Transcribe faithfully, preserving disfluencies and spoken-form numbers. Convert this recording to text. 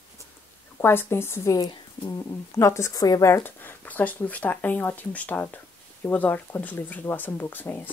Quase que nem se vê, nota-se que foi aberto, porque o resto do livro está em ótimo estado. Eu adoro quando os livros do Awesome Books vêm assim.